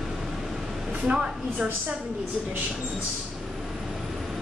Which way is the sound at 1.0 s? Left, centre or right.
Right.